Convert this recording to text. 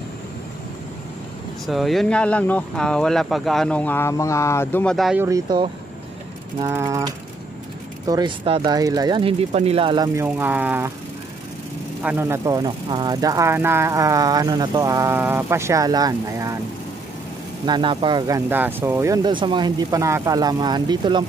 So yun nga lang, no, wala pa gaanong mga dumadayo rito na turista dahil ayan, hindi pa nila alam yung ano na to, no, daan na ano na to, pasyalan, ayan, na napakaganda. So yun, doon sa mga hindi pa nakakaalaman, dito lang.